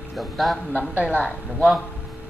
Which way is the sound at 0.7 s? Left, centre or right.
Right.